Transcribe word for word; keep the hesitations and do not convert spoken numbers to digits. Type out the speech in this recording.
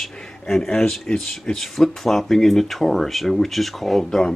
And as it's it's flip-flopping in the torus, and which is called um,